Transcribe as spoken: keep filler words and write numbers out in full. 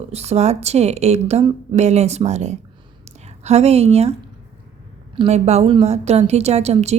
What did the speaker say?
સ્વાદ છે એ એકદમ બેલેન્સમાં રહે. હવે અહીંયા મેં બાઉલમાં ત્રણથી ચાર ચમચી.